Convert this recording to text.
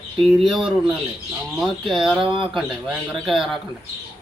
Bacteria വരുന്നല്ലേ, നമ്മ കെയറാക്കണ്ടേ, ഭയങ്കര കെയറാക്കണ്ടേ.